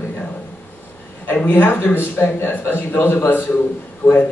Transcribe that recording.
Reality. And we have to respect that, especially those of us who had